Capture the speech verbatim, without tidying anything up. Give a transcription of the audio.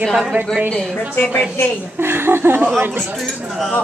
Happy birthday. Birthday, birthday. Oh, gusto yun.